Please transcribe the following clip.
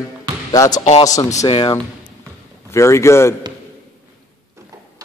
That's awesome, Sam. Very good.